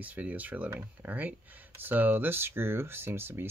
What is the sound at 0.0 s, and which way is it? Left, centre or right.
Speech, right.